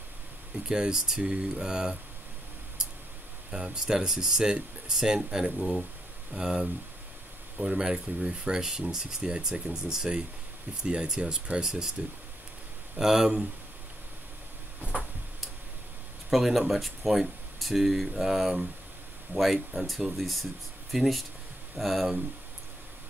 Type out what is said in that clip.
It goes to status is sent, and it will automatically refresh in 68 seconds and see if the ATO has processed it. It's probably not much point to wait until this is finished.